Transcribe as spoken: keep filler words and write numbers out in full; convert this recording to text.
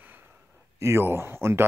Jo, und da